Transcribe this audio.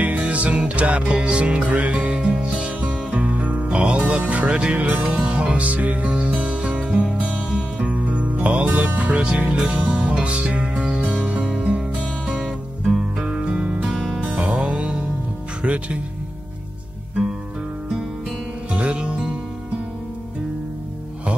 And dapples and greys, all the pretty little horses, all the pretty little horses, all the pretty little.